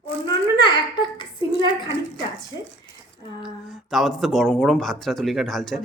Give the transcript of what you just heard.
অন্য অন্য না, একটা সিমিলার খানিকটা আছে। তা আপাতত গরম গরম ভাতটা তুলিকা ঢালছে।